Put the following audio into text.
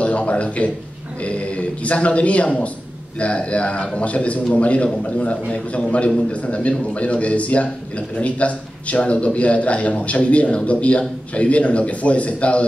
Digamos, para los que quizás no teníamos, como ayer decía un compañero, compartí una discusión con Mario muy interesante también, un compañero que decía que los peronistas llevan la utopía detrás, digamos, que ya vivieron la utopía, ya vivieron lo que fue ese estado.